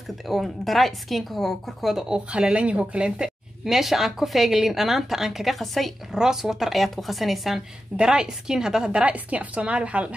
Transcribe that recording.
Dry skinka oo korkooda uu khalalan yaho kaleente, meesha aan coffeega liin dhanaanta aan kaga qasay, rose water ayaad ku qasanaysaan. Dry skin haddaad dry skin af Soomaali waxaa la.